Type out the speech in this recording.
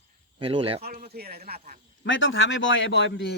ไม่รู้แล้ว เขาลงมาเทอะไรหน้าทาง ไม่ต้องถามไอ้บอย ไอ้บอยมันเท